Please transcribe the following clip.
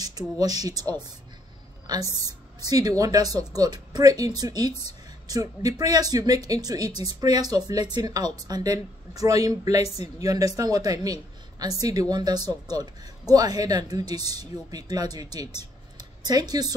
To wash it off and see the wonders of God. Pray into it. To the prayers you make into it is prayers of letting out and then drawing blessing. You understand what I mean? And see the wonders of God. Go ahead and do this. You'll be glad you did. Thank you so